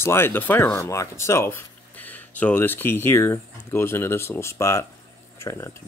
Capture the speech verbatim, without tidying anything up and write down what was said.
Slide the firearm lock itself. So this key here goes into this little spot. Try not to.